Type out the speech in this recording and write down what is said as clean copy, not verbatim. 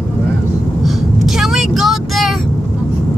Can we go there?